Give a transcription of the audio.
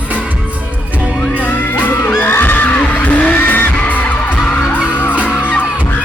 ผมยังรู้อยากจะ